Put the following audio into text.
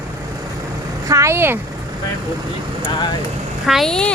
ใคร แฟนผมนี่ได้ ใคร